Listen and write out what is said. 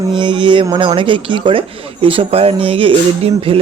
নিয়ে গিয়ে মানে অনেকেই কী করে, এইসব পায়রা নিয়ে গিয়ে এদের ডিম ফেলে।